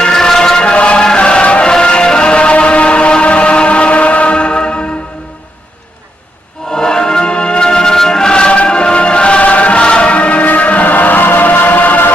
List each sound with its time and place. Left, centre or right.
0.0 s music: centre
6.7 s music: centre; by 12.1 s left